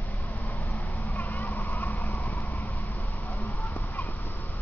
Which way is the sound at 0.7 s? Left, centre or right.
Left.